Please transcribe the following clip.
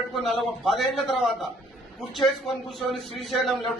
పెట్టుకుని 10 ఏళ్ల తర్వాత కుర్చేసుకొని కూర్చొని శ్రీశైలం లెఫ్ట్.